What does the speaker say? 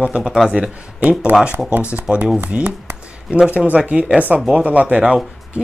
Uma tampa traseira em plástico, como vocês podem ouvir. E nós temos aqui essa borda lateral que